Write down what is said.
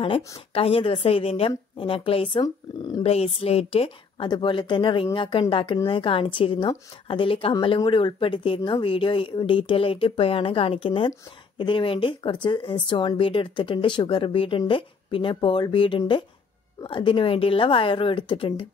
കഴിഞ്ഞ ദിവസം ഇതിന്റെ നെക്ലേസും ബ്രേസ്ലെറ്റ് അതുപോലെ തന്നെ റിങ്ങൊക്കെ ഉണ്ടാക്കുന്നത് കാണിച്ചിരുന്നു. അതിൽ കമ്മലും കൂടി ഉൾപ്പെടുത്തിയിരുന്നു. വീഡിയോ ഡീറ്റെയിൽ ആയിട്ട് ഇപ്പോഴാണ് കാണിക്കുന്നത്. ഇതിനു വേണ്ടി കുറച്ച് സ്റ്റോൺ ബീഡ് എടുത്തിട്ടുണ്ട്, ഷുഗർ ബീഡുണ്ട്, പിന്നെ പോൾ ബീഡുണ്ട്, അതിനു വേണ്ടിയുള്ള വയറും എടുത്തിട്ടുണ്ട്.